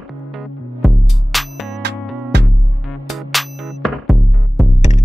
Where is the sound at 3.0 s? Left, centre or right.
Centre.